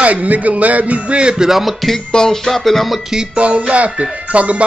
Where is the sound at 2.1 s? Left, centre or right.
Centre.